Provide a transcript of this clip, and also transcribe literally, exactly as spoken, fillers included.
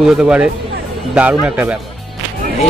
হতে পারে, দারুণ একটা ব্যাপার।